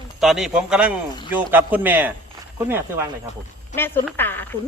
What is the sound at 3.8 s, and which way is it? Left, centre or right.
Speech, centre.